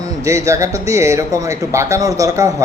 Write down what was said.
যেই জায়গাটা দিয়ে এরকম একটু বাঁকানোর দরকার হয়।